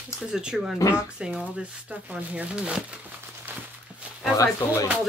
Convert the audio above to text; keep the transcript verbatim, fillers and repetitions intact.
This is a true unboxing, all this stuff on here. Hmm. As I Oh, that's the lace. pull all